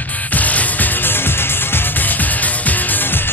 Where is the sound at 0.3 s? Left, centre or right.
Left.